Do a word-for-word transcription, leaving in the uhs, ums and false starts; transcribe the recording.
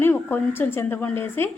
కొంచెం చింతపండు వేసి.